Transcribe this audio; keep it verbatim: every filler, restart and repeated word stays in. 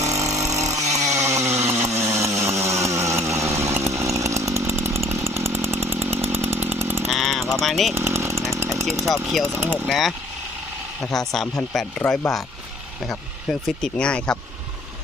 อ่าประมาณนี้นะใครชื่นชอบเคียว สองหก นะ ราคา สามพันแปดร้อย บาทนะครับ เครื่องฟิตติดง่ายครับ